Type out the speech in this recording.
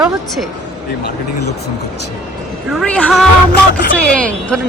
হচ্ছে এই মার্কেটিং এর লোক ফোন করছে। রিহা মার্কেটিং।